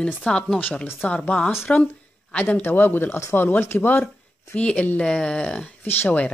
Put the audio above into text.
من الساعة 12 للساعة 4 عصرا عدم تواجد الأطفال والكبار في الشوارع.